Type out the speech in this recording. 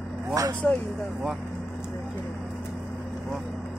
我摄影的。我。